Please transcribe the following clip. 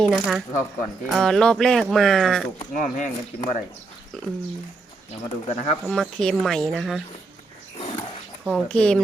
นี่นะคะ รอบก่อนที่ รอบแรกมา สุกง่อมแห้งกันกินบ่ได้ อืม เดี๋ยวมาดูกันนะครับ เอามาเคลมใหม่นะคะ ของเคลม